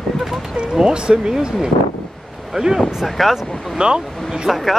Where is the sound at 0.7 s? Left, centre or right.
Centre.